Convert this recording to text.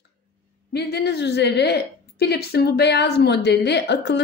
Bildiğiniz üzere Philips'in bu beyaz modeli akıllı